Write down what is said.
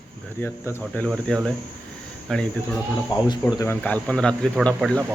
घरी आत्ताच हॉटेलवरती आलो आहे आणि इथे थोडा थोडा पाऊस पडतोय, कारण काल पण रात्री थोडा पडला पाऊस.